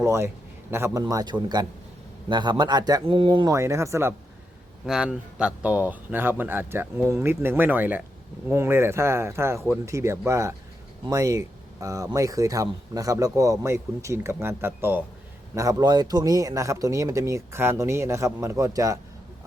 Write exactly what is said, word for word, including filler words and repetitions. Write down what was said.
รอยนะครับ มันมาชนกัน นะครับ มันอาจจะงงๆหน่อยนะครับสำหรับ งานตัดต่อนะครับ มันอาจจะงงนิดนึงไม่หน่อยแหละ งงเลยแหละถ้าถ้าคนที่แบบว่าไม่เอ่อไม่เคยทำนะครับ แล้วก็ไม่คุ้นชินกับงานตัดต่อนะครับ รอยพวกนี้นะครับ ตัวนี้มันจะมีคานตัวนี้นะครับ มันก็จะ